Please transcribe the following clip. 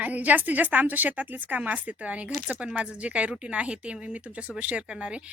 आणि जास्तीत जास्त आमच्या शेतातलीच कामं असते आणि घरचं पण माझं जे काही रुटीन आहे ते मी तुमच्यासोबत शेअर करणार आहे.